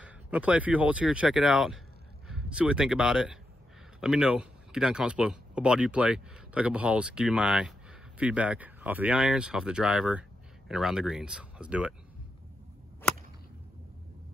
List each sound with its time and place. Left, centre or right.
0.0 s speech: centre